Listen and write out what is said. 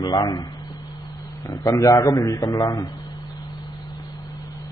ลัง ปัญญาก็ไม่มีกำลัง